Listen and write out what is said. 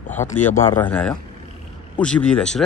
وحط لي باره هنايا وجيب لي العشرة.